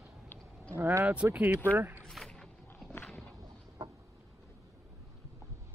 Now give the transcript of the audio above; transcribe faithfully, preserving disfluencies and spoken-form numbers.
That's a keeper.